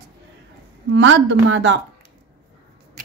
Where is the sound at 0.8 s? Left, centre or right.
Right.